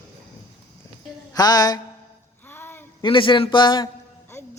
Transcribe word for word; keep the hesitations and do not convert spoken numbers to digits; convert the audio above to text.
Hi, ನಿನ್ನ ಹೆಸರೇನಪ್ಪ?